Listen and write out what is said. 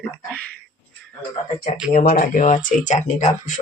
পাতার চাটনি আমার আগেও আছে, এই চাটনিটা ভীষণ।